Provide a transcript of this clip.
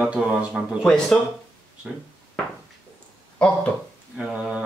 Dato a svantaggio. Questo? Sì. 8.